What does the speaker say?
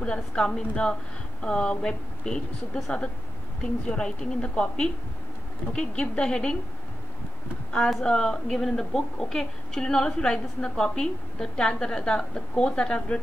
That has come in the web page. So these are the things you're writing in the copy. Okay, give the heading as given in the book. Okay, children, all of you write this in the copy. The tag that the quotes that I've written.